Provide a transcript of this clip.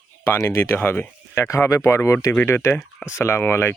পানি দিতে হবে। দেখা হবে পরবর্তী ভিডিওতে। আসসালামু আলাইকুম।